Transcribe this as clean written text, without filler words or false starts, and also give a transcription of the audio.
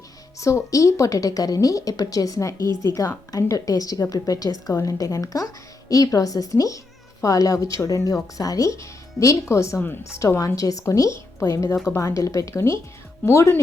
So ఈ potato కర్రీని ఎప్పుడు చేసినా ఈజీగా అండ్ టేస్టీగా ప్రిపేర్ చేసుకోవాలంటే కనుక ఈ ప్రాసెస్ని ఫాలో అవి చూడండి ఒకసారి. దీనికోసం స్టవ్ ఆన్ చేసుకుని పొయ్యి మీద ఒక బాండీలు పెట్టుకుని 3